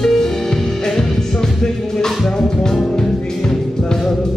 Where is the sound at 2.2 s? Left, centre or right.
Centre.